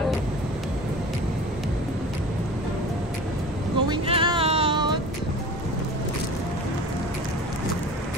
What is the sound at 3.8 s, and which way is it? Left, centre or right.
Music, centre.